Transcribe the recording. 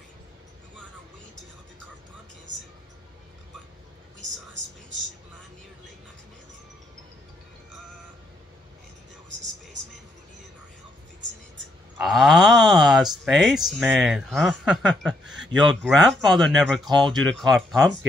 We were on our way to help you carve pumpkins, but we saw a spaceship land near Lake Nakanele. And there was a spaceman who needed our help fixing it. Ah, spaceman, huh? Your grandfather never called you to carve pumpkins.